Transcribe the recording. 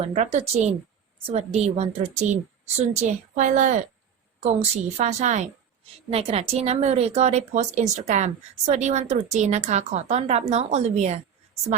รับตรุษจีน สวัสดีวันตรุษจีน 春节快乐恭喜发财 ในขณะที่น้ำเมรีก็ได้โพสต์อินสตาแกรมสวัสดีวันตรุษจีนนะคะ ขอต้อนรับน้องโอลิเวียส